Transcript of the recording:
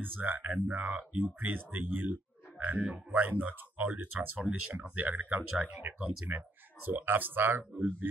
And increase the yield, and why not all the transformation of the agriculture in the continent. So AFSTA will be